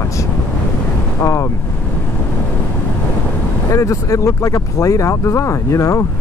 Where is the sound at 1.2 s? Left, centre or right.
Left.